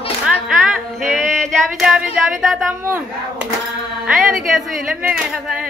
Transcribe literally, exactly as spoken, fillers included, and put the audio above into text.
Ah ah he jabi jabi jabi tatamu. Ayani kesu lemme ngai hasan.